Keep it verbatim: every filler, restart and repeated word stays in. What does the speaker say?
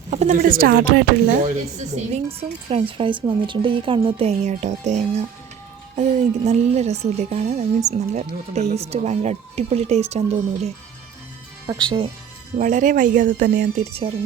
അപ്പം നമ്മുടെ സ്റ്റാർട്ടറായിട്ടുള്ള വിങ്സും ഫ്രഞ്ച് ഫ്രൈസും വന്നിട്ടുണ്ട്. ഈ കാണുന്ന തേങ്ങ കേട്ടോ, തേങ്ങ അത് എനിക്ക് നല്ല രസമില്ലേ കാണാൻ? I means നല്ല ടേസ്റ്റ്, ഭയങ്കര അടിപൊളി ടേസ്റ്റാന്ന് തോന്നൂലേ? പക്ഷേ വളരെ വൈകാതെ തന്നെ ഞാൻ തിരിച്ചറിഞ്ഞു.